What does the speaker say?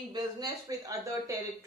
Business with other territories.